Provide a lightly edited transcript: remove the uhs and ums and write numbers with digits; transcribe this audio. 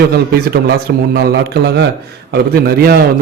வீடியோக்கள் பேசிட்டோம். லாஸ்ட் 3-4 நாட்களாக அதை பற்றி நிறையா வந்து.